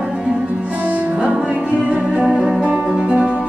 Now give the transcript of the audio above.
Во мне.